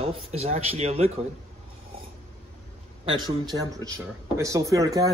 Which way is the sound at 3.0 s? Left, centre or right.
Centre.